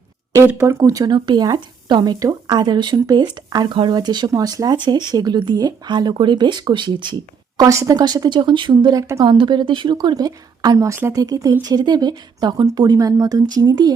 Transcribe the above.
এরপর কুচনো পেঁয়াজ, টমেটো, আদা রসুন পেস্ট আর ঘরোয়া যেসব মশলা আছে সেগুলো দিয়ে ভালো করে বেশ কষিয়েছি। কষাতে কষাতে যখন সুন্দর একটা গন্ধ বেরোতে শুরু করবে আর মশলা থেকে তেল ছেড়ে দেবে, তখন পরিমাণ মতন চিনি দিয়ে।